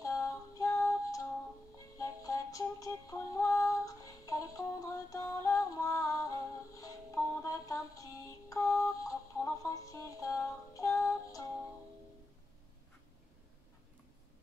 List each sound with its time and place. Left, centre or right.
0.0 s music: left